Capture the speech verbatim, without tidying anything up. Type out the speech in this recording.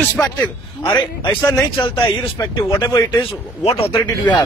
Irrespective, अरे ऐसा नहीं चलता है. Irrespective, whatever it is, what authority do you have?